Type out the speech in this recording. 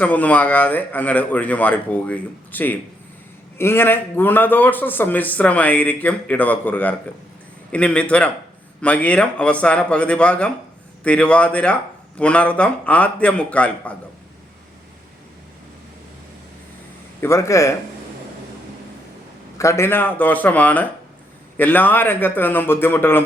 പ്രശ്നമൊന്നുമാകാതെ അങ്ങോട്ട് ഒഴിഞ്ഞു മാറിപ്പോവുകയും ചെയ്യും. ഇങ്ങനെ ഗുണദോഷ സമ്മിശ്രമായിരിക്കും ഇടവക്കൂറുകാർക്ക്. ഇനി മിഥുനം, മകീരം അവസാന പകുതി ഭാഗം, തിരുവാതിര, പുണർതം ആദ്യ മുക്കാൽ ഭാഗം. ഇവർക്ക് കഠിന ദോഷമാണ്. എല്ലാ രംഗത്തു നിന്നും ബുദ്ധിമുട്ടുകളും.